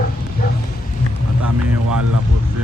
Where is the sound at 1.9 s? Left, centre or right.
Right.